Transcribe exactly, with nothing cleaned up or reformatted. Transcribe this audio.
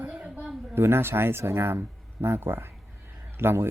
ดูน่าใช้สวยงามมากกว่า ลองมือ